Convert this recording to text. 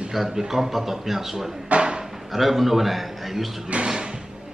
It has become part of me as well. I don't even know when I used to do it.